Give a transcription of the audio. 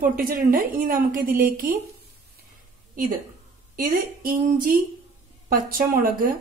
പൊട്ടിച്ചിട്ടുണ്ട്. ഇനി നമുക്കിതിലേക്ക് ഇത് ഇഞ്ചി, പച്ചമുളക്.